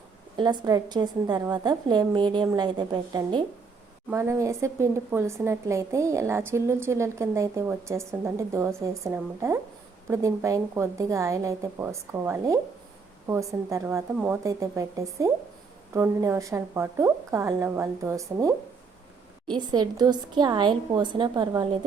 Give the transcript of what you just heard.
ఇలా స్ప్రెడ్ చేసిన తర్వాత ఫ్లేమ్ మీడియంలో అయితే పెట్టండి. మనం వేసే పిండి పులిసినట్లయితే ఇలా చిల్లులు చిల్లుల కింద అయితే వచ్చేస్తుందండి దోశ వేసినమాట. ఇప్పుడు దీనిపైన కొద్దిగా ఆయిల్ అయితే పోసుకోవాలి. పోసిన తర్వాత మూత అయితే పెట్టేసి 2 నిమిషాల పాటు కాలనివ్వాలి దోశని. ఈ సెట్ దోశకి ఆయిల్ పోసినా పర్వాలేదు.